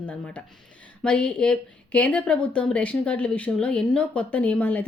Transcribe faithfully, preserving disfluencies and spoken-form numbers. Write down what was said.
అనమాట. మరి ఏ కేంద్ర ప్రభుత్వం రేషన్ కార్డుల విషయంలో ఎన్నో కొత్త నియమాలను అయితే.